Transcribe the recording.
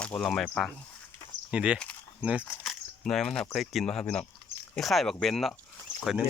ผลไม้ป่า นี่เด้ หน่วยมันครับ เคยกินบ่ครับพี่น้อง คล้ายๆ บักเบนเนาะ ข่อยนึก